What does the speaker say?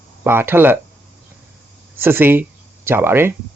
ပါထပ်လက်စစ်ဆေးကြပါတယ်။